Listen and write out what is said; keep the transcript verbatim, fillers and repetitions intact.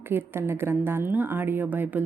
కీర్తనల గ్రంథాలను audio Bible.